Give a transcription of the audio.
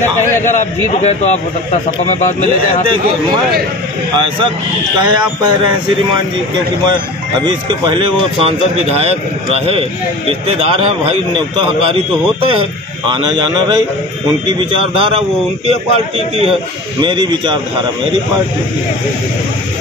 कहीं अगर आप जीत गए तो आप हो सकता है सपा में बाद में ले जाए। देखिए, मैं ऐसा कहे आप कह रहे हैं श्रीमान जी, क्योंकि मैं अभी इसके पहले वो सांसद विधायक रहे, रिश्तेदार हैं भाई, न्योता हकारी तो होते हैं, आना जाना रही। उनकी विचारधारा वो उनकी पार्टी की है, मेरी विचारधारा मेरी पार्टी की है।